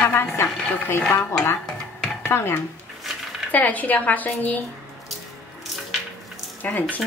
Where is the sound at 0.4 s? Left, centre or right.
Left.